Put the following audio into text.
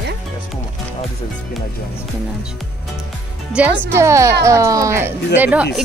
Yeah, sukuma. Oh, this is spinach one. Spinach. Just they don't.